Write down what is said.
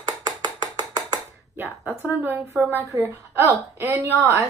Yeah, that's what I'm doing for my career. Oh, and y'all, I